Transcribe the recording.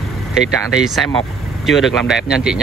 Thì trạng thì xe mộc chưa được làm đẹp nha anh chị nhé.